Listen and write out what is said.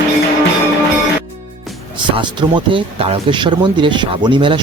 শাস্ত্রমতে তারকেশ্বর মন্দিরে শ্রাবণী মেলা।